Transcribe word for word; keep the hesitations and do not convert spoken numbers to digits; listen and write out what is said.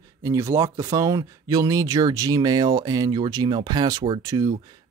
and you've locked the phone, you'll need your Gmail and your Gmail password to